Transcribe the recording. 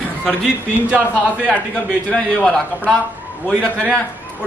Sir जी 3-4 साल से article बेच रहे हैं, ये वाला कपड़ा वही रख रहे हैं। और